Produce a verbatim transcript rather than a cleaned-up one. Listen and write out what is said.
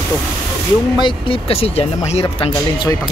Ito. Yung may clip kasi dyan na mahirap tanggalin. So ipakita.